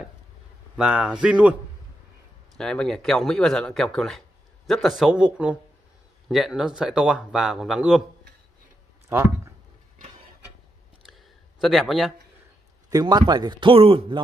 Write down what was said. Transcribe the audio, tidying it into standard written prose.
Và zin luôn. Đấy, bác nhỉ, kèo Mỹ bây giờ nó kèo kiểu này rất là xấu vụng luôn, nhện nó sợi to và còn vàng ươm. Đó, rất đẹp bác nhá. Tiếng Bắc này thì thôi luôn.